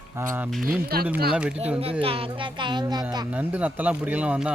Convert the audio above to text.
மீன் தூண்டில் முள்ளெலாம் வெட்டிட்டு வந்து நண்டு நத்தெல்லாம் பிடிக்கலாம் வந்தோம்.